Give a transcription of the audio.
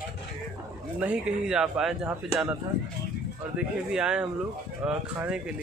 नहीं कहीं जा पाए जहाँ पे जाना था। और देखिए अभी आए हम लोग खाने के लिए।